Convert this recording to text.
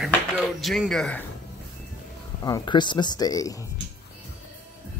Here we go, Jenga on Christmas Day.